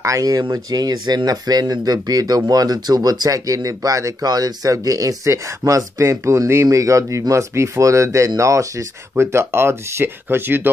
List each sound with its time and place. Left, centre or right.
0.0 s speech: right